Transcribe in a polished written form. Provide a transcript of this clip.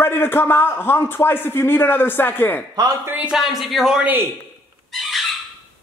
Ready to come out? Honk twice if you need another second. Honk 3 times if you're horny.